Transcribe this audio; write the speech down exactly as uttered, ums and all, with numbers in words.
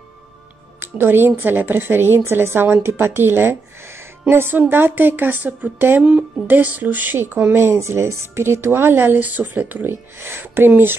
Dorințele, preferințele sau antipatiile ne sunt date ca să putem desluși comenzile spirituale ale sufletului prin mijlocul.